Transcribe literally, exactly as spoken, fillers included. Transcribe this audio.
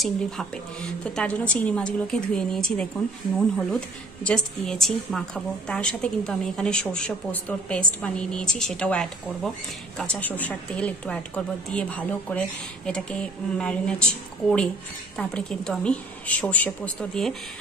চিংড়ি ভাপে। তো তার জন্য চিংড়ি মাছগুলোকে ধুয়ে নিয়েছি, দেখুন নুন হলুদ জাস্ট দিয়েছি, মাখাবো। তার সাথে কিন্তু আমি এখানে সর্ষে পোস্তর পেস্ট বানিয়ে নিয়েছি, সেটাও অ্যাড করব। কাঁচা সর্ষার তেল একটু অ্যাড করব, দিয়ে ভালো করে এটাকে ম্যারিনেট করে তারপরে কিন্তু আমি সর্ষে পোস্ত দিয়ে।